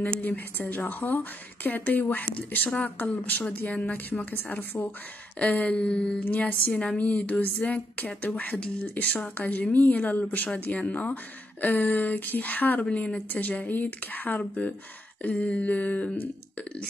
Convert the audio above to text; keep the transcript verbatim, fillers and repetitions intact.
اللي محتاجاها. كيعطي واحد الاشراقه للبشره ديالنا كيف ما كتعرفوا النياسيناميد والزنك كيعطي واحد الاشراقه جميلة للبشره ديالنا. آه كيحارب لينا التجاعيد، كيحارب.